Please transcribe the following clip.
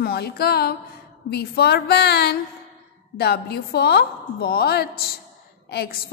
Small cow. V for van. W for watch. X.